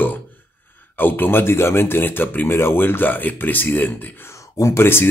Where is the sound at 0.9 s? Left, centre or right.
Left.